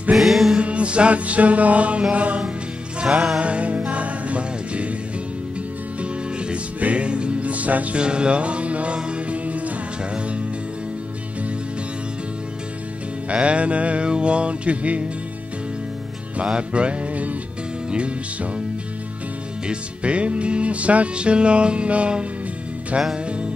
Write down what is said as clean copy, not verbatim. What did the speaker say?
Been such a long, long time, my dear. It's been such a long, long time. And I want to hear my brand new song. It's been such a long, long time.